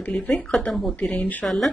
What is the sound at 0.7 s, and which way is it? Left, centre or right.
Speech, centre.